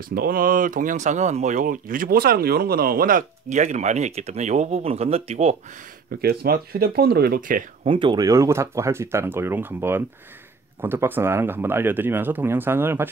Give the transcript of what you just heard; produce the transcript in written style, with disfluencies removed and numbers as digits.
오늘 동영상은 뭐 요 유지보수하는 거 요런 거는 워낙 이야기를 많이 했기 때문에 요 부분은 건너뛰고 이렇게 스마트 휴대폰으로 이렇게 원격으로 열고 닫고 할 수 있다는 거 요런 거 한번 컨트롤 박스 나는 거 한번 알려드리면서 동영상을 마치.